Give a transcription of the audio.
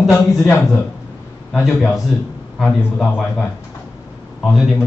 灯一直亮着，那就表示它连不到 WiFi，好，就连不。